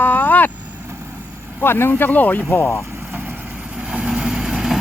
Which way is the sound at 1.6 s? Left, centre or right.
Left.